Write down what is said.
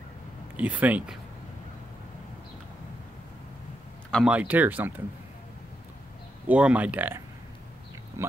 You think, I might tear something, or I might die.